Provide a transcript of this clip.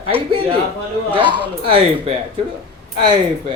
అయిపోయింది. అయిపోయా చూడు, అయిపోయా.